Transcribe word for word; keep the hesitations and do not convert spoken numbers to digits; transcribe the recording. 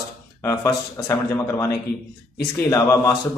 First assignment जमा करवाने की। इसके अलावा मास्टर।